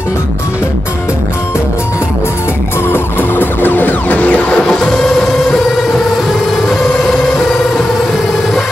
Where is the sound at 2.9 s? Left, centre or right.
Left.